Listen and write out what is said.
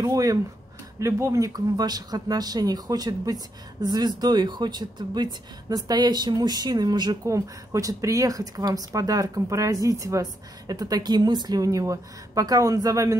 Героем, любовником в ваших отношениях, хочет быть звездой, хочет быть настоящим мужчиной, мужиком, хочет приехать к вам с подарком, поразить вас. Это такие мысли у него. Пока он за вами